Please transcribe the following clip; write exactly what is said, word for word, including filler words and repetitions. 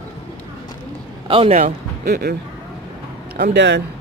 Oh no. Mm-mm. I'm done.